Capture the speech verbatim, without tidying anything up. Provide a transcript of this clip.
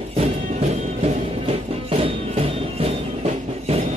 (no speech)